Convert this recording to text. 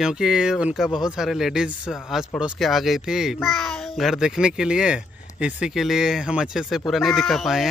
क्योंकि उनका बहुत सारे लेडीज़ आस पड़ोस के आ गई थी घर देखने के लिए, इसी के लिए हम अच्छे से पूरा नहीं दिखा पाए।